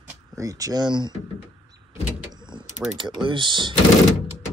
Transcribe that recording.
Reach in, break it loose.